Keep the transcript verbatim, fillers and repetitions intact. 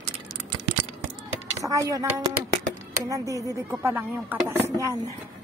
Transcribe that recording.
Saka yun, ang pinandidilig ko pa lang yung katas niyan.